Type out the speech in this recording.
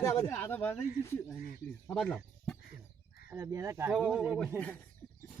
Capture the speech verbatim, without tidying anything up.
આ તો બંધ થઈ ગયું. આ બાદ લાવ. અરે બે.